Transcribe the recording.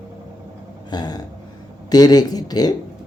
হ্যাঁ, তেড়ে কেটে।